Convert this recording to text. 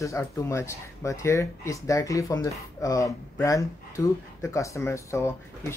Are too much, but here it's directly from the brand to the customer, so you